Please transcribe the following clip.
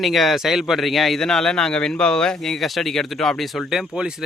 நீங்கள் செயல்படுறீங்க, இதனால் நாங்கள் வெண்பாவை எங்கள் கஸ்டடிக்கு எடுத்துட்டோம் அப்படின்னு சொல்லிட்டு போலீஸ்.